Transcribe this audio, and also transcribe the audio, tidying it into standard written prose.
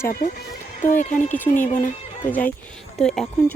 যাব, তো এখানে কিছু নেব না, তো যাই। তো এখন।